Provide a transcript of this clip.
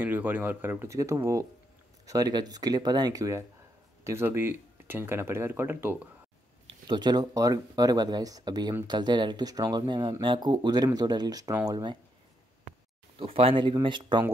Recording और corrupt हो चुकी है, तो वो सॉरी गाइस उसके लिए पता नहीं क्यों यार, तो अभी चेंज करना पड़ेगा रिकॉर्डर। तो चलो और एक बात गाइस, अभी हम चलते हैं direct strong hold में। मैं आपको उधर ही मिलता हूँ direct strong hold में। तो फाइनली भी मैं स्ट्रॉन्ग।